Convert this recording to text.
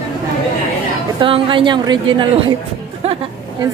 Ito ang kanyang original wife.